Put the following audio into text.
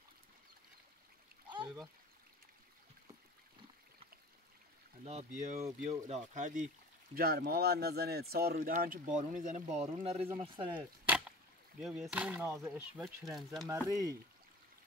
بیا. لا بیو، بیو، لا، کردی گرما ور نزنه، سار روده هم که بارونی زنه، بارون نریزه مر سرت. بیو، بیو، اسم ناز عشوه کرنزه مری.